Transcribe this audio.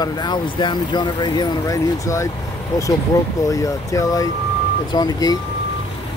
An hour's damage on it right here on the right-hand side. Also broke the taillight that's on the gate.